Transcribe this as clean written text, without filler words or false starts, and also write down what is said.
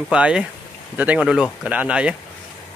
Air. Kita tengok dulu keadaan air.